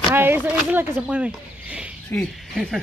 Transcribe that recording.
Ah, esa es la que se mueve. Sí, esa.